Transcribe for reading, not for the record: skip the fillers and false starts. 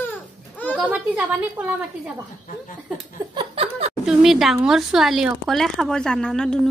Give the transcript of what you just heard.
বগা মাটি যাবা নে ক'লা মাটি যাবা? তুমি ডাঙৰ ছোৱালী, অকলে খাব জানা ন? দুনু।